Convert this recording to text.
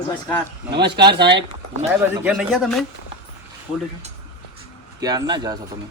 નમસ્કાર. નમસ્કાર સાહેબ. સાહેબ, હજી ઘેર નહીં ગયા તમે? બોલો છો. ક્યારના જાશો તમે?